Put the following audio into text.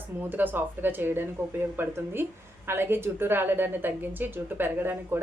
స్మూత్గా సాఫ్ట్గా చేయడానికి ఉపయోగపడుతుంది. అలాగే జుట్టు రాలడాన్ని తగ్గించి జుట్టు పెరగడానికి కూడా.